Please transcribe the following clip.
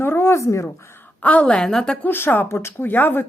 Розміру. Але на таку шапочку я